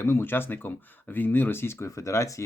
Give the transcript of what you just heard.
Прямим учасником війни Російської Федерації.